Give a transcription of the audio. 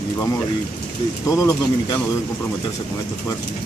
Y todos los dominicanos deben comprometerse con este esfuerzo.